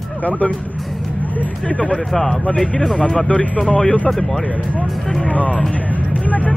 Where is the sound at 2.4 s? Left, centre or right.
Left.